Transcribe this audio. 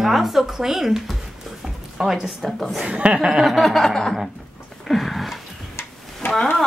Wow, so clean. Oh, I just stepped on something. Wow.